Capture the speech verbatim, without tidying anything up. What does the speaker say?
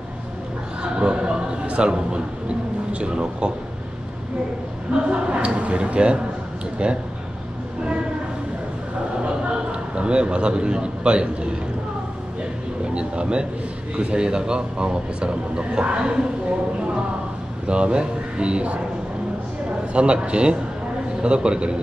우럭 뱃살 부분 이렇게 딱 찍어 놓고 이렇게 이렇게 이렇게. 그 다음에 와사비를 이빠이 얹어요. 이렇게 얹은 다음에 그 사이에다가 광어 뱃살 한번 넣고, 그 다음에 이 산낙지 서덕거리 끓인.